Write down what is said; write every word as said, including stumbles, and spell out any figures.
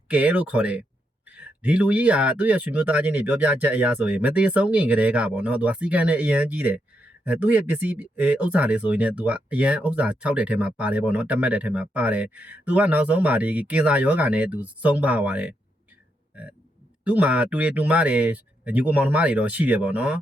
ကဲလို့ခေါ်တယ်ဒီလူကြီးကသူ့ရဲ့ဆွေမျိုးသားချင်းတွေပြောပြချက်အရဆိုရင်မသေဆုံးခင်ကတည်းကပေါ့နော်သူကစည်းကမ်းနဲ့အရမ်းကြီးတယ်အဲသူ့ရဲ့ပစ္စည်းဥစ္စာတွေဆိုရင်လည်းသူကအရမ်းဥစ္စာခြောက်တဲ့ထဲမှာပါတယ်ပေါ့နော်တမက်တဲ့ထဲမှာပါတယ်သူကနောက်ဆုံးမှာဒီကင်ဆာရောဂါနဲ့သူဆုံးပါသွားတယ်အဲသူ့မှာတူတွေတူမတွေညီကိုမောင်နှမတွေတော့ရှိတယ်ပေါ့နော်။